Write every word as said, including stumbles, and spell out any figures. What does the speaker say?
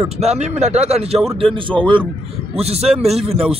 Na mimi nataka nishauri Dennis Waweru, usiseme hivi na.